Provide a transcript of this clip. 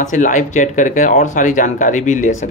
से live chat करके और सारी जानकारी भी ले सकते।